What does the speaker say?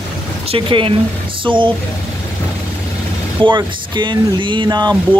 Chicken soup, pork skin, lean and bone.